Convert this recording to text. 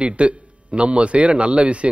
நம்ம செய்கிற நல்ல விஷயம்.